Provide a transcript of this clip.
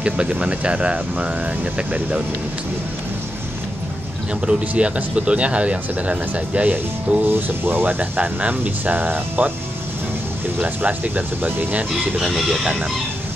Bagaimana cara menyetek dari daun mini itu sendiri. Yang perlu disediakan sebetulnya hal yang sederhana saja, yaitu sebuah wadah tanam, bisa pot, mungkin gelas plastik dan sebagainya, diisi dengan media tanam.